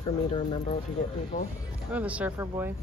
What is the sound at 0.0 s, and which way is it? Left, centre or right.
Speech, centre.